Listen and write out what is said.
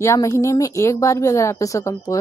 या महीने में एक बार भी अगर आप इसको कंपोस्ट